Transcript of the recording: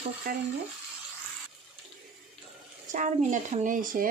Cook करेंगे। 4 minute हमने इसे।